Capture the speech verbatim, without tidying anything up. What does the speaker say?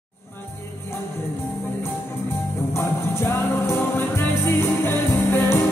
È un partigiano come presidente.